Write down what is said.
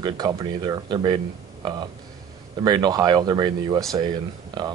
Good company. They're made in Ohio. They're made in the USA, and